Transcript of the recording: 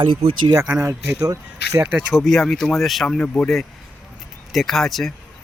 আলিপুর চিড়িয়াখানার ভেতর সে একটা ছবি আমি তোমাদের সামনে বোর্ডে দেখা আছে।